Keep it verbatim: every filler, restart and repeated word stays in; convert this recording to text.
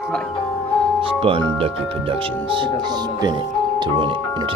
Right. Spun Ducky Productions. Spin it to win it. Entertainment.